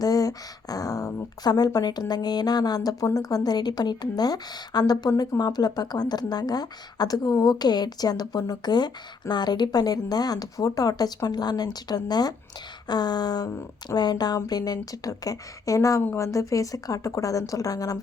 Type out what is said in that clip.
சமையல் பண்ணிகிட்டு இருந்தாங்க. ஏன்னா நான் அந்த பொண்ணுக்கு வந்து ரெடி பண்ணிகிட்டு இருந்தேன். அந்த பொண்ணுக்கு மாப்பிள்ளை பார்க்க வந்திருந்தாங்க. அதுக்கும் ஓகே ஆயிடுச்சு. அந்த பொண்ணுக்கு நான் ரெடி பண்ணியிருந்தேன். அந்த ஃபோட்டோ அட்டாச் பண்ணலான்னு நினச்சிட்டு இருந்தேன். வேண்டாம் அப்படின்னு நினச்சிட்டு இருக்கேன். ஏன்னா அவங்க வந்து ஃபேஸை காட்டக்கூடாதுன்னு சொல்கிறாங்க. நம்ம.